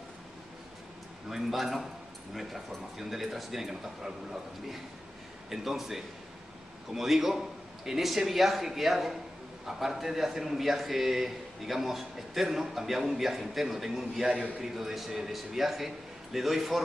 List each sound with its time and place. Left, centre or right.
1.3 s speech: centre
3.0 s speech: centre
5.5 s a man's voice: centre
14.2 s a man's voice: right
14.6 s a man's voice: centre